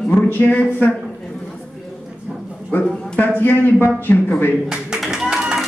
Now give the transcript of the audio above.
Вручается Татьяне Бабченковой.